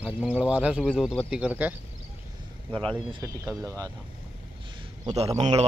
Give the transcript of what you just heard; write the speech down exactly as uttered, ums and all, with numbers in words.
आज मंगलवार है, सुबह जोत बत्ती करके घरवाली ने इसका टीका भी लगाया था। वो तो हर मंगलवार।